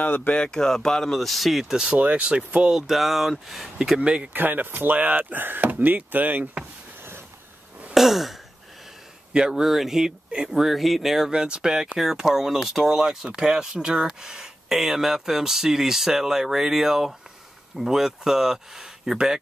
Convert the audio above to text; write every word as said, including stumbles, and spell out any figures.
Out of the back uh, bottom of the seat. This will actually fold down. You can make it kind of flat. Neat thing. You got rear and heat, rear heat and air vents back here. Power windows, door locks with passenger, A M F M C D satellite radio with uh, your back.